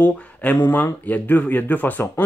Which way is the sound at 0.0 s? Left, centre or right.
Left.